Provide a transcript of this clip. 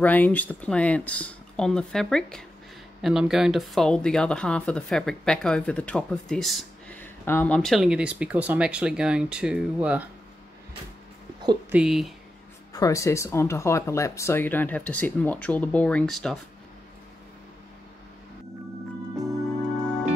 Arrange the plants on the fabric, and I'm going to fold the other half of the fabric back over the top of this. I'm telling you this because I'm actually going to put the process onto hyperlapse so you don't have to sit and watch all the boring stuff.